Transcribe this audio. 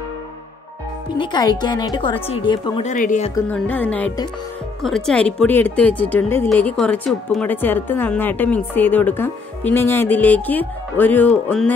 പിന്നെ കഴിക്കാനായിട്ട് കുറച്ച് ഇടിയപ്പം കൂടെ റെഡിയാക്കുന്നുണ്ട്. അതിനായിട്ട് കുറച്ച് അരിപ്പൊടി എടുത്ത് വെച്ചിട്ടുണ്ട്. ഇതിലേക്ക് കുറച്ച് ഉപ്പും കൂടെ ചേർത്ത് നന്നായിട്ട് മിക്സ് ചെയ്ത് കൊടുക്കാം. പിന്നെ ഞാൻ ഇതിലേക്ക് ഒരു 1.5